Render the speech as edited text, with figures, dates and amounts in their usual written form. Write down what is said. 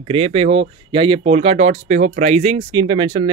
Grey पे हो या ये पोल्का डॉट्स पे हो, प्राइसिंग स्क्रीन पे मेंशन।